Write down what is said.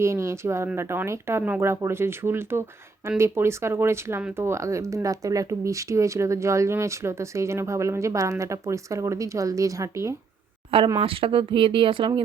নিয়েছি বারান্দাটা, অনেকটা নোংরা পড়েছে, ঝুল তো দিয়ে পরিষ্কার করেছিলাম, তো আগের দিন রাত্রেবেলা একটু বৃষ্টি হয়েছিলো, তো জল জমেছিলো, তো সেই জন্য ভাবলাম যে বারান্দাটা পরিষ্কার করে দিই জল দিয়ে ঝাঁটিয়ে। আর মাছটা তো ধুয়ে দিয়ে আসলাম।